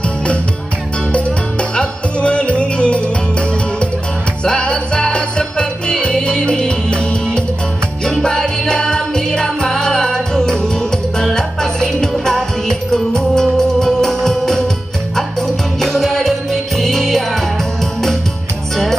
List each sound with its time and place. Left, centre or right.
1.1 s music: left
4.5 s music: centre